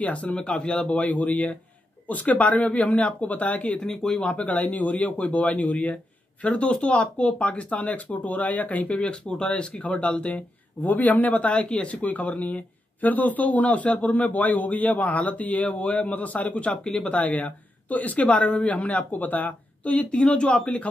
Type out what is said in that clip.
हसन में काफ़ी ज़्यादा बुवाई हो रही है, उसके बारे में भी हमने आपको बताया कि इतनी कोई वहाँ पे गड़ाई नहीं हो रही है, कोई बुवाई नहीं हो रही है। फिर दोस्तों आपको पाकिस्तान एक्सपोर्ट हो रहा है या कहीं पे भी एक्सपोर्ट हो रहा है, इसकी खबर डालते हैं, वो भी हमने बताया कि ऐसी कोई खबर नहीं है। फिर दोस्तों ऊना होशियारपुर में बुआई हो गई है, वहाँ हालत ये है वो है, मतलब सारे कुछ आपके लिए बताया गया, तो इसके बारे में भी हमने आपको बताया। तो ये तीनों जो आपके लिए।